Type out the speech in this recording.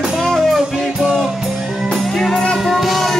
Tomorrow, people. Give it up for Ronnie.